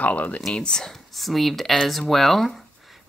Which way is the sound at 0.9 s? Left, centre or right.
Centre.